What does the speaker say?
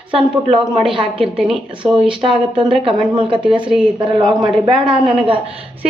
ಸಣ್ಣ ಪುಟ್ಟ ಲಾಗ್ ಮಾಡಿ ಹಾಕಿರ್ತೀನಿ. ಸೊ ಇಷ್ಟ ಆಗುತ್ತಂದ್ರೆ ಕಮೆಂಟ್ ಮೂಲಕ ತಿಳಿಸ್ರಿ, ಈ ಥರ ಲಾಗ್ ಮಾಡಿರಿ, ಬೇಡ ನನಗೆ.